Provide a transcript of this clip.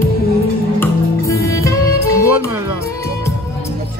बहुत मज़ेदार।